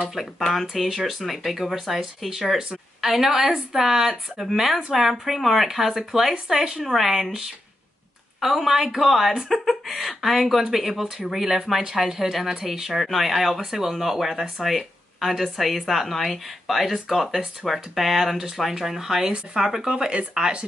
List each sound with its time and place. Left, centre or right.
0.1 s speech: centre; by 20.6 s right